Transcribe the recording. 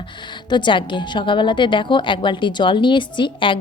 তো যাকগে, সকালবেলাতে দেখো এক বালতি জল নিয়ে এসেছি, এক